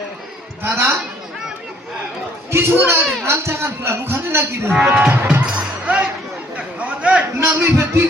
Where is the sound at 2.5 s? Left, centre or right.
Right.